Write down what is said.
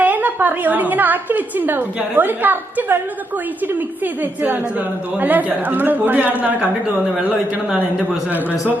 പറയാ, ഓലിങ്ങനെ ആക്കി വെച്ചിട്ടുണ്ടാവും. ഒരു കറക്റ്റ് വെള്ളം ഇതൊക്കെ ഒഴിച്ചിട്ട് മിക്സ് ചെയ്ത് വെച്ചതാണ്. തോന്നുന്നത്. പൊടിയാണെന്നാണ് കണ്ടിട്ട് തോന്നുന്നത്. വെള്ളം ഒഴിക്കണം എന്നാണ് എന്റെ പേഴ്സണൽ അഭിപ്രായം. സോ.